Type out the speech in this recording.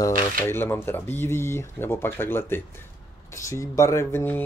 Tadyhle mám teda bílý, nebo pak takhle ty tříbarevný.